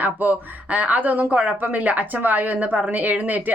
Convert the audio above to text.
അപ്പോൾ അതൊന്നും കുഴപ്പമില്ല, അച്ഛൻ വായു എന്ന് പറഞ്ഞ് എഴുന്നേറ്റ്.